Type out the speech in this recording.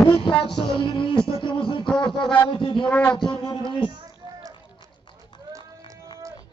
Büyük bir alkış alabilir miyiz? Takımımızı korta davet ediyor hakemlerimiz.